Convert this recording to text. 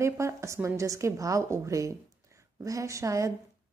पर असमंजस के भाव उभरे। वह शायद।